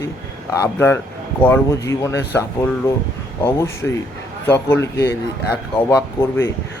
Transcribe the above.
আপনার কর্মজীবনের সাফল্য অবশ্যই সকলকে এক অবাক করবে।